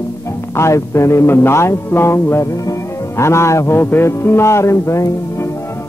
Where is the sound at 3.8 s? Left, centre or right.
Left.